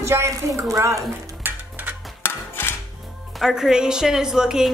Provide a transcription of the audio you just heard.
Giant pink rug. Our creation is looking